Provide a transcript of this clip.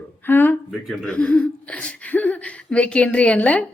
ಹಾಂ. ಬೇಕೇನ್ರಿ? ಬೇಕೇನ್ರಿ ಅನ್ಲ.